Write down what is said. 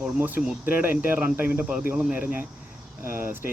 Almost മുദ്രയുടെ entire run ടൈമിന്റെ പകുതിയോളം നേരം ഞാൻ സ്റ്റേ.